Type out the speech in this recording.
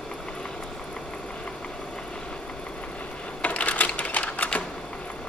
(no speech)